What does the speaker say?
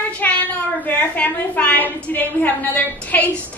Our channel, Rivera Family 5, and today we have another taste